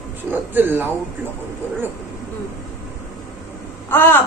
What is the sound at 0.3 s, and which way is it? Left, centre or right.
Speech, right.